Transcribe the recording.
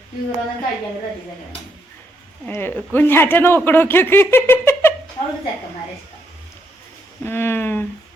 കുഞ്ഞാറ്റ നോക്കണോക്കിയോക്ക്. അവൾക്ക് ചെക്കന്മാരെ ഇഷ്ടം.